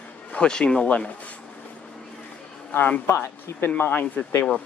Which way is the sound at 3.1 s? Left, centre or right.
Left.